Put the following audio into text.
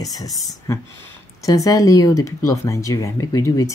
Sincerely, the people of Nigeria, make we do it.